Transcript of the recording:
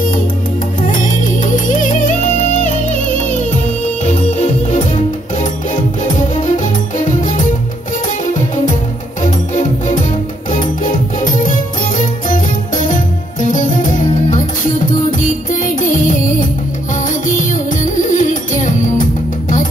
అచ్యుతుడితడే ఆదియునంత్యము.